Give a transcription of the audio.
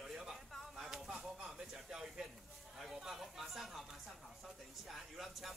你好无？来500块，敢有欲食鲷鱼片？来500块，马上好，马上好，稍等一下，游览车。